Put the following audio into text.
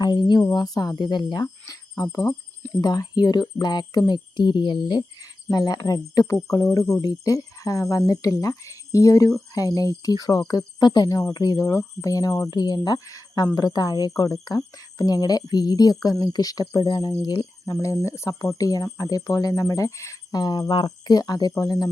അഴിഞ്ഞു പോകാൻ സാധ്യതയില്ല. അപ്പോൾ ഇതാ ഈ ഒരു ബ്ലാക്ക് മെറ്റീരിയലിൽ നല്ല റെഡ് പൂക്കളോട് കൂടിയിട്ട് വന്നിട്ടില്ല ഈ ഒരു നൈറ്റി ഫ്രോക്ക് ഇപ്പം തന്നെ ഓർഡർ ചെയ്തോളൂ. അപ്പോൾ ഞാൻ ഓർഡർ ചെയ്യേണ്ട നമ്പർ താഴെ കൊടുക്കാം. അപ്പം ഞങ്ങളുടെ വീഡിയോ ഒക്കെ നിങ്ങൾക്ക് ഇഷ്ടപ്പെടുകയാണെങ്കിൽ നമ്മളെ ഒന്ന് സപ്പോർട്ട് ചെയ്യണം. അതേപോലെ നമ്മുടെ വർക്ക്, അതേപോലെ.